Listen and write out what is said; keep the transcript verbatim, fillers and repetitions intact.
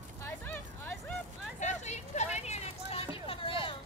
Eyes up, eyes up, eyes up. Cashel, you can come in here next time you come around.